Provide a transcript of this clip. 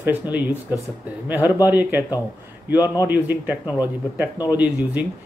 Professionally use कर सकते हैं। मैं हर बार ये कहता हूँ, you are not using technology but technology is using।